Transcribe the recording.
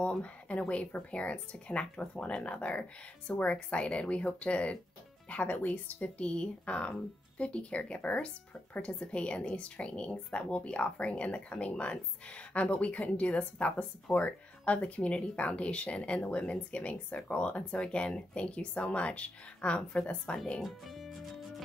And a way for parents to connect with one another. So we're excited. We hope to have at least 50 caregivers participate in these trainings that we'll be offering in the coming months. But we couldn't do this without the support of the Community Foundation and the Women's Giving Circle. And so again, thank you so much for this funding.